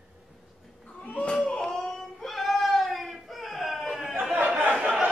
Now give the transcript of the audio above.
Go, baby!